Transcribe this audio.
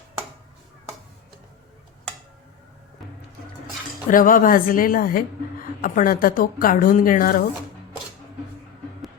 रवा भाजलेला आहे, आपण आता तो काढून घेणार आहोत.